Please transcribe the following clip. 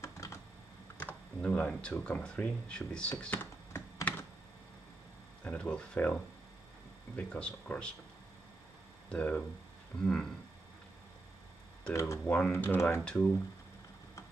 New line 2 comma 3 should be 6, and it will fail because of course the one new line 2.